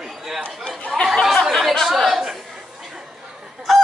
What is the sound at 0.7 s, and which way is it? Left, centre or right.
Chatter, left.